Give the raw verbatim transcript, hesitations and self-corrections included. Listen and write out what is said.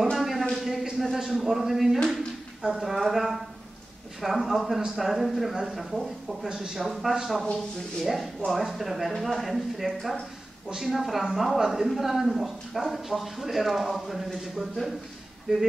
Vona að mér hafi tekist með þessum orðum mínum að draga fram ákveðnar staðreyndir um eldra fólk og hversu sjálfbær sá hópur er og á eftir að verða enn frekar og sýna fram á að umræðan um okkar, okkur er á ákveðnum villigötum. Við.